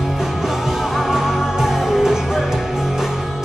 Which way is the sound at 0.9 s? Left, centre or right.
Centre.